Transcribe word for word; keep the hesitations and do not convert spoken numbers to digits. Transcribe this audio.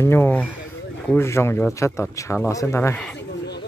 Nhu cú rong vô chắc tọt trả lò xem ta đây.